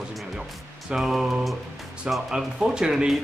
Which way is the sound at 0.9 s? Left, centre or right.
Centre.